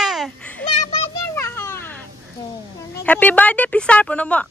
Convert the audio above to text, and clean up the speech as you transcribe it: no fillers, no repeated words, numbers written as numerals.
Happy birthday, pisar puno mo.